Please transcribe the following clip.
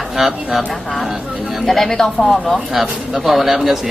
ครับครับ นะคะ เป็นงั้น จะได้ไม่ต้องฟอกเนาะ ครับแล้วพอแล้วมันจะเสีย